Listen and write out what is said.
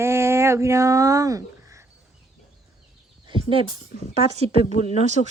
แล้วพี่น้อง ได้ปั๊บสิไปบุญเนาะ